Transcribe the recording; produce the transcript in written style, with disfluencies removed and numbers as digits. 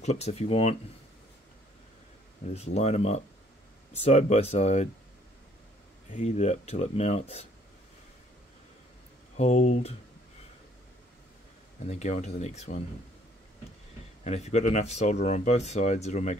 Clips if you want. And just line them up side by side, heat it up till it melts, hold, and then go on to the next one. And if you've got enough solder on both sides, it'll make